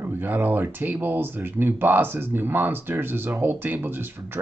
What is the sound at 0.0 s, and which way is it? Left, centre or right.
Speech, right.